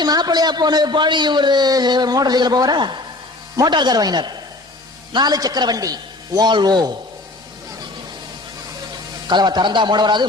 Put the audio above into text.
மாப்பிள்ளையா போன போய் ஒரு மோட்டார் சைக்கிள் போவாரா? மோட்டார் கார் வாங்கினார். 4 சக்கர வண்டி வால்வோ. கதவை திறந்தா மூட வராது,